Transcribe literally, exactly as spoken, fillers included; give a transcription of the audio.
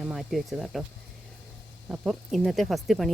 മാറ്റി വെച്ചതാട്ടോ. അപ്പം ഇന്നത്തെ ഫസ്റ്റ് പണി.